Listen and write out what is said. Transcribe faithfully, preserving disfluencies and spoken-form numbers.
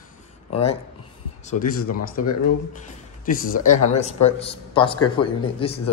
Alright, so this is the master bedroom. This is an eight hundred plus square foot unit. This is a